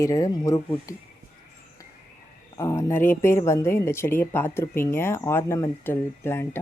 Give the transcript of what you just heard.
பேர் முருகூட்டி. நிறைய பேர் வந்து இந்த செடியை பார்த்துருப்பீங்க. Ornamental plant.